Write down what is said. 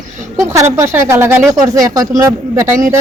খুব খারাপ ভাষায় গালাগালি করছে, কয় তোমরা বেটাই নিতে।